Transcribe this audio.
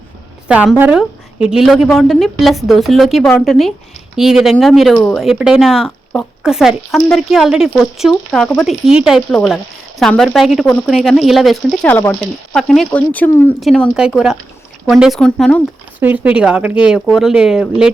సాంబారు ఇడ్లీలోకి బాగుంటుంది, ప్లస్ దోశల్లోకి బాగుంటుంది. ఈ విధంగా మీరు ఎప్పుడైనా ఒక్కసారి, అందరికీ ఆల్రెడీ వచ్చు, కాకపోతే ఈ టైప్లో లాగా సాంబార్ ప్యాకెట్ కొనుక్కునే కన్నా ఇలా వేసుకుంటే చాలా బాగుంటుంది. పక్కనే కొంచెం చిన్న వంకాయ కూర వండేసుకుంటున్నాను స్పీడ్ స్పీడ్గా, అక్కడికి కూరలు లేట్.